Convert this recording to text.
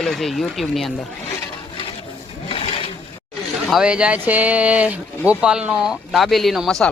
છે યુટ્યુબની અંદર. હવે જાય છે ગોપાલનો દાબેલીનો મસાલો.